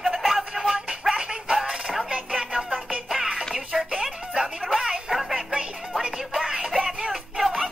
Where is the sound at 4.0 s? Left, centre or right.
Centre.